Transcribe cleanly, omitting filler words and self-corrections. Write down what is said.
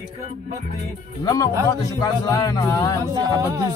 Lama qofood ishukaansadayana xabadiis.